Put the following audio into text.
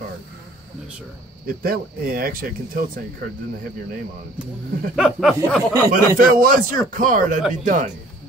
Card. No, sir. If that, yeah, actually, I can tell it's not your card. It didn't have your name on it. But if it was your card, I'd be done.